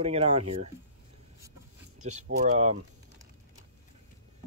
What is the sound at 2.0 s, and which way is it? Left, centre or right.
Speech, right.